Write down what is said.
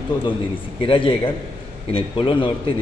Donde ni siquiera llegan, en el Polo Norte.